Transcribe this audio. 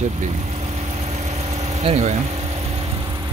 Should be. Anyway.